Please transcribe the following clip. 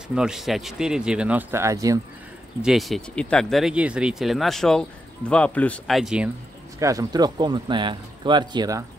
064 91 10. Итак, дорогие зрители, нашел 2 плюс 1, скажем, трехкомнатная квартира.